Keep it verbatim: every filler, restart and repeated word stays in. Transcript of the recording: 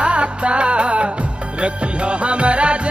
रखी हमरा।